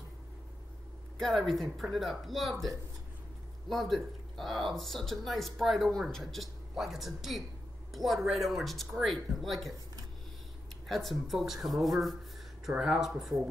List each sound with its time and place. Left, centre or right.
1.1 s speech: centre
10.9 s speech: centre